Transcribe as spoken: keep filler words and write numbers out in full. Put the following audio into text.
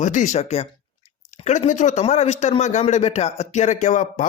વધી શકે. ખેડૂત મિત્રો, તમારા વિસ્તારમાં ગામડે બેઠા અત્યારે કેવા ભાવ?